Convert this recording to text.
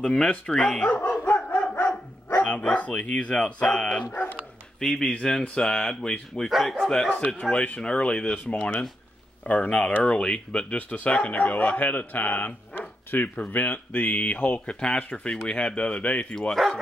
The mystery, obviously he's outside. Phoebe's inside. We fixed that situation early this morning. Or not early, but just a second ago, ahead of time, to prevent the whole catastrophe we had the other day. If you watched the